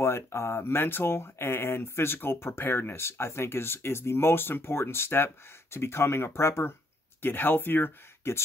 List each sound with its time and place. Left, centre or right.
0.0 s speech: left